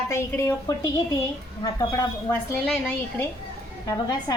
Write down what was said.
आता इकडे एक पट्टी घेते. हा कपडा वाचलेला आहे ना इकडे, हा बघा.